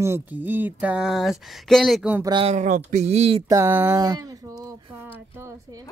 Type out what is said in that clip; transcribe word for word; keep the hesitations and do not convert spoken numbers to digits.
Muñequitas, que le comprara ropita. Mi ropa, todo, sí.